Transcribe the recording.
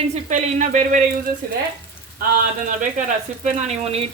ಸಿಪ್ಪೆಲಿ ಇನ್ನೂ ಬೇರೆ ಬೇರೆ ಯೂಸಸ್ ಇದೆ. ಅದನ್ನು ಬೇಕಾದ್ರೆ ಆ ಸಿಪ್ಪೆನ ನೀವು ನೀಟಾಗಿ.